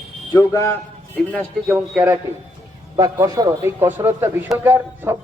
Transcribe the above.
Yoga, gymnastic এবং karate বা কসরত, এই কসরতটা বিশ্বকার সব।